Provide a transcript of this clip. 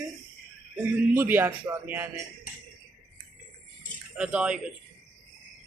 Uyumlu bir yer şu an yani. Daha iyi gözüküyor.